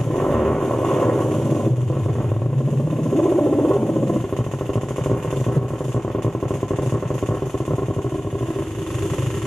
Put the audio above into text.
(no speech)